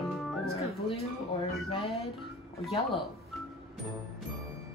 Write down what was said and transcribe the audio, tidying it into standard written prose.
Or blue or red or yellow.